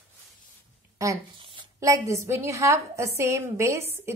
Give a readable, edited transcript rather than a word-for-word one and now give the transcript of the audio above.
And like this, when you have a same base,